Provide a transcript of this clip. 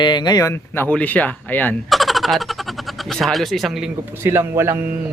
Eh ngayon, nahuli siya. Ayan. At halos isang linggo po silang walang